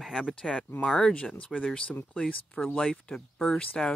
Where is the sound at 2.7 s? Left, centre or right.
Centre.